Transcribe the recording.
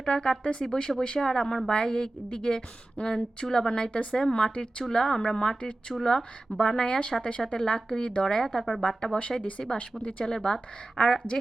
কাটতেছি বসে বসে, আর আমার ভাই এই দিকে চুলা বানাইতেছে, মাটির চুলা। আমরা মাটির চুলা বানাইয়া সাথে সাথে লাকড়ি ধরাইয়া তারপর ভাতটা বসাই দিছি, বাসমতি চালের ভাত। আর যে